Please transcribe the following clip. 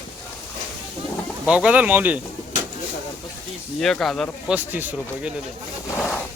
भाव का झाला माऊली? 1035 रुपये गेलेले.